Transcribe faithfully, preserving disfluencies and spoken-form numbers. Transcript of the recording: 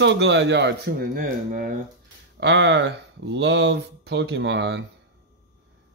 So glad y'all are tuning in, man. I love Pokemon.